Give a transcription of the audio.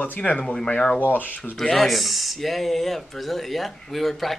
Latina in the movie, Maiara Walsh, who's Brazilian. Yes, yeah, Brazil. Yeah, we were practicing.